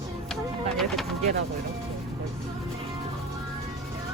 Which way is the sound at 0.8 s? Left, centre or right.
Centre.